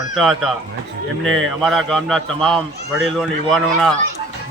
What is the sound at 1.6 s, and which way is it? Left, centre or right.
A man's voice, centre.